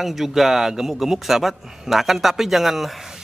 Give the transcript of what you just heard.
Juga gemuk-gemuk sahabat. Nah, akan tapi jangan